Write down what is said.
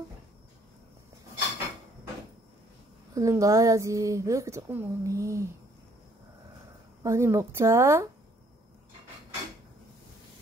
얼른 놔야지. 왜 이렇게 조금 먹니? 많이 먹자.